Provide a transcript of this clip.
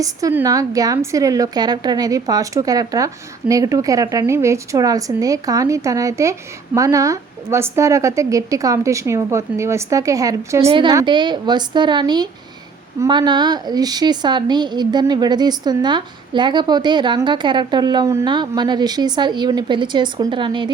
నటిస్తున్న గ్యామ్ సీరియల్లో క్యారెక్టర్ అనేది పాజిటివ్ క్యారెక్టరా, నెగిటివ్ క్యారెక్టర్ అని వేచి చూడాల్సిందే. కానీ తనైతే మన వసుధారకైతే గట్టి కాంపిటీషన్ ఇవ్వబోతుంది. వసుధాకి హెల్ప్ చేస్తుంది, లేదంటే వసుధారాని మన రిషి సార్ని ఇద్దరిని విడదీస్తుందా, లేకపోతే రంగా క్యారెక్టర్లో ఉన్న మన రిషి సార్ ఈవిని పెళ్లి చేసుకుంటారు అనేది.